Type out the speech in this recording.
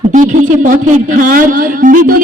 দেখেছে পথের ধার মৃত।